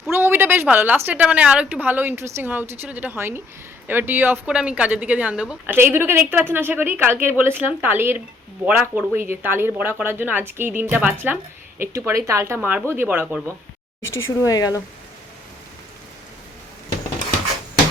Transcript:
পুরো মুভিটা বেশ ভালো, লাস্টেরটা মানে আরও একটু ভালো ইন্টারেস্টিং হওয়া উচিত ছিল, যেটা হয়নি। এবার টিভি অফ করে আমি কাজের দিকে ধ্যান দেবো। আচ্ছা, এই দুটোকে দেখতে পাচ্ছেন আশা করি। কালকে বলেছিলাম তালের বড়া করবো, এই যে তালের বড়া করার জন্য আজকে এই দিনটা বাঁচলাম। একটু পরেই তালটা মারবো, দিয়ে বড়া করবো। বৃষ্টি শুরু হয়ে গেল।